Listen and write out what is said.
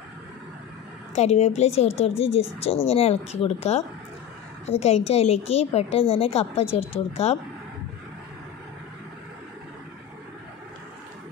കരിവേപ്പില ചേർത്ത് കൊടുത്ത് ജസ്റ്റ് ഒന്നിങ്ങനെ ഇളക്കി കൊടുക്കാം. അത് കഴിഞ്ഞിട്ട് അതിലേക്ക് പെട്ടെന്ന് തന്നെ കപ്പ ചേർത്ത് കൊടുക്കാം.